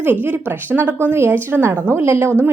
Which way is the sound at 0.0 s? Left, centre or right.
Right.